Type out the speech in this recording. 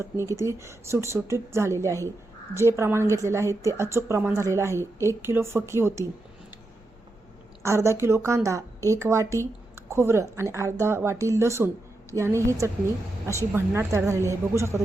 चटणी किती सुटसुटीत झालेली आहे. जे प्रमाण घेतलेलं आहे ते अचूक प्रमाण झालेलं आहे. 1 किलो फकी होती, अर्धा किलो कांदा, 1 वाटी खोबरं आणि अर्धा वाटी लसूण याने ही चटणी अशी भन्नाट तयार झालेली आहे. बघू शकता.